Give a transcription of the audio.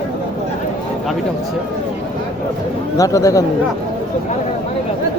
গাভীটা হচ্ছে ঘাটটা দেখান।